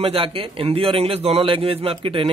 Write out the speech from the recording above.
में जाके हिंदी और इंग्लिश दोनों लैंग्वेज में आपकी ट्रेनिंग।